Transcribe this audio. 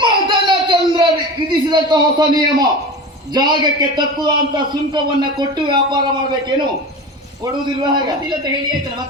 ಮದನಚಂದ್ರ ವಿಧಿಸಿದಂತ ಹೊಸ ನಿಯಮ, ಜಾಗಕ್ಕೆ ತಕ್ಕುವಂತ ಸುಂಕವನ್ನ ಕೊಟ್ಟು ವ್ಯಾಪಾರ ಮಾಡ್ಬೇಕೇನು? ಕೊಡುವುದಿಲ್ವಾ ಹಾಗೆ? ಇಲ್ಲ ಅಂತ ಹೇಳಿ ಆಯ್ತಲ್ಲ.